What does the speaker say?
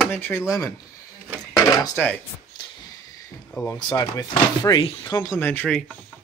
Complimentary lemon for our stay, alongside with free complimentary.